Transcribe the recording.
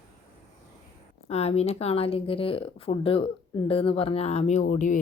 ആമീനെ കാണാനില്ലെങ്കിൽ food ഉണ്ടെന്ന് പറഞ്ഞാൽ ആമി ഓടി വരും.